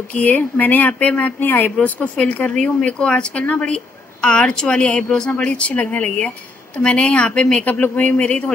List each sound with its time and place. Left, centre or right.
0.1 s speech: centre
7.6 s speech: left